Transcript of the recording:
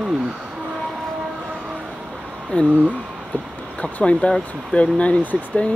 And the Coxswain Barracks was built in 1816.